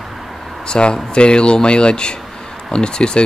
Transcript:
It's a very low mileage on the